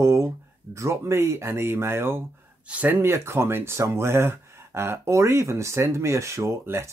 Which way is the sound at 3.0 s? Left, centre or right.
Right.